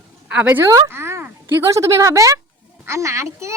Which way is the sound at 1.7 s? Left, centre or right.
Right.